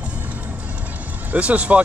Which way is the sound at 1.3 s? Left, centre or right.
Right.